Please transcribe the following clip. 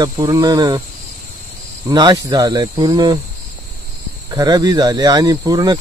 पूर्ण नाश झालाय, पूर्ण खराबी झाली आणि पूर्ण.